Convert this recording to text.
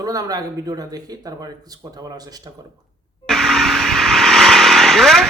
চলুন আমরা আগে ভিডিওটা দেখি, তারপরে কিছু কথা বলার চেষ্টা করব।